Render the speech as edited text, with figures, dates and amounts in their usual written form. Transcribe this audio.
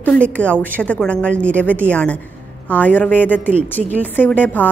വെളുത്തുള്ളിക്ക് ഔഷധ ഗുണങ്ങൾ നിരവധിയാണ്. ആയുർവേദത്തിൽ ചികിത്സയുടെ